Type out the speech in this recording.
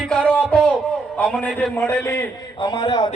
અધિકારો આપો. અમને જે મળેલી અમારા.